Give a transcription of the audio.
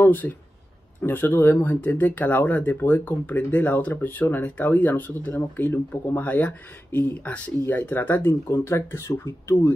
Entonces, nosotros debemos entender que a la hora de poder comprender a otra persona en esta vida, nosotros tenemos que ir un poco más allá y tratar de encontrar que sus virtudes.